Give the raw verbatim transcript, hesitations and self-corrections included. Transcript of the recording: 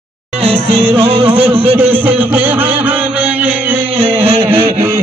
ऐसी रोज के सदक़े हमने।